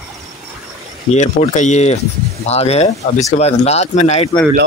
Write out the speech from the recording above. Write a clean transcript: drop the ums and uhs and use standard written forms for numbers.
ये एयरपोर्ट का ये भाग है। अब इसके बाद रात में नाइट में व्लॉग।